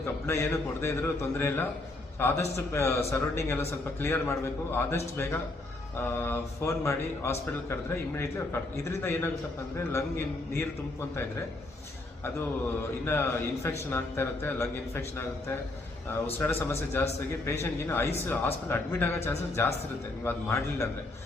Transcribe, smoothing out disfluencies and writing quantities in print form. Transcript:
ಕಬ್ಬಣ ಏನು ಕೊಡದೇ ಇದ್ರೂ ತೊಂದರೆ ಇಲ್ಲ. ಆದಷ್ಟು ಸರೌಂಡಿಂಗ್ ಎಲ್ಲ ಸ್ವಲ್ಪ ಕ್ಲಿಯರ್ ಮಾಡಬೇಕು. ಆದಷ್ಟು ಬೇಗ ಫೋನ್ ಮಾಡಿ ಹಾಸ್ಪಿಟಲ್ ಕರೆದ್ರೆ ಇಮಿಡಿಯೇಟ್ಲಿ. ಇದರಿಂದ ಏನಾಗುತ್ತಪ್ಪ ಅಂದರೆ, ಲಂಗ್ ನೀರು ತುಂಬ್ಕೊಂತ ಇದ್ರೆ ಅದು ಇನ್ನ ಇನ್ಫೆಕ್ಷನ್ ಆಗ್ತಾ ಇರುತ್ತೆ, ಲಂಗ್ ಇನ್ಫೆಕ್ಷನ್ ಆಗುತ್ತೆ. ಉಸಿರಾಟ ಸಮಸ್ಯೆ ಜಾಸ್ತಿ ಆಗಿ ಪೇಷಂಟ್ಗೆ ಇನ್ನು hospital admit ಆಗೋ ಚಾನ್ಸಸ್ ಜಾಸ್ತಿ ಇರುತ್ತೆ ನೀವು ಅದು ಮಾಡಲಿಲ್ಲ ಅಂದ್ರೆ.